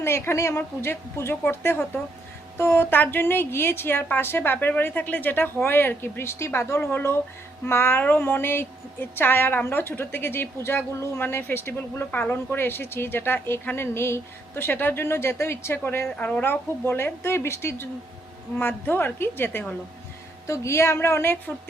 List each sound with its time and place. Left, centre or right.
0.0 s a woman's voice: left
16.1 s a woman's voice: centre